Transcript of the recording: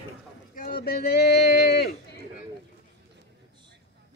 Go, Billy!